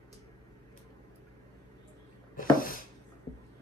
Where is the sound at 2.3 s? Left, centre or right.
Left.